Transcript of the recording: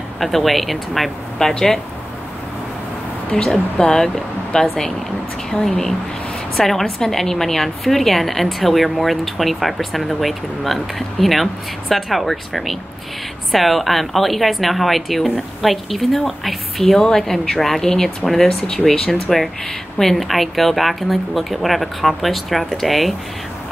Of the way into my budget. There's a bug buzzing and it's killing me. So I don't want to spend any money on food again until we are more than 25% of the way through the month, you know? So that's how it works for me. So I'll let you guys know how I do. And like, even though I feel like I'm dragging, it's one of those situations where when I go back and like look at what I've accomplished throughout the day,